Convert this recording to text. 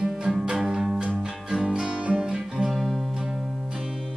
(no speech)